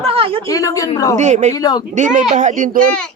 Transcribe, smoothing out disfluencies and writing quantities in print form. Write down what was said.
Ilog yun, bro. Hindi, may Ilog. Hindi, may baha din doon.